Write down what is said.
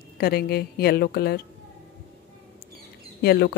करेंगे yellow colour. Yellow.